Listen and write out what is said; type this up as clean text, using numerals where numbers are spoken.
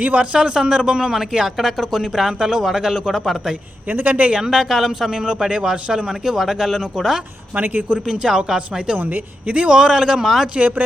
ఈ వర్షాల సందర్భంలో మనకి అక్కడక్కడ కొన్ని ప్రాంతాల్లో వడగళ్ళు కూడా పడతాయి. ఎందుకంటే ఎండాకాలం సమయంలో పడే వర్షాలు మనకి వడగళ్ళను కూడా మనకి కురిపించే అవకాశం అయితే ఉంది. ఇది ఓవరాల్గా మార్చి, ఏప్రిల్.